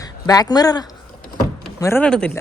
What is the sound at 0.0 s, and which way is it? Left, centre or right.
Speech, centre.